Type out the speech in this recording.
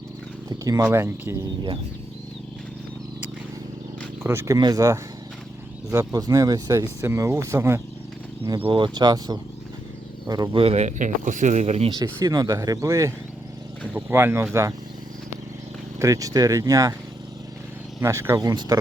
Такі маленькі є. Трошки ми запознилися із цими вусами, не було часу. Робили, косили, верніше, сіно, да гребли. І буквально за 3-4 дня наш кавун.